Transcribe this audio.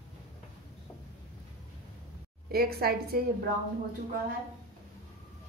एक साइड से ये ब्राउन हो चुका है।